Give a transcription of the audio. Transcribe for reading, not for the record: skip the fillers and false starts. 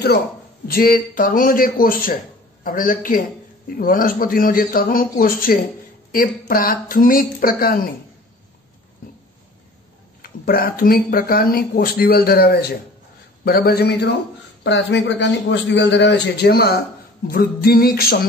મિત્રો, જે તરુણ જે કોષ છે, આપણે લખીએ, વનસ્પતિનો જે તરુણ કોષ છે એ પ્રાથમિક પ્રકારની કોષ દિવાલ ધરાવે છે. બરાબર છે મિત્રો? પ્રાથમિક પ્રકારની કોષ દિવાલ ધરાવે છે, જેમાં વૃદ્ધિની ક્ષમતા.